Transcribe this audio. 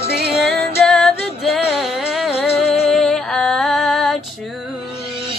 The end of the day, I choose.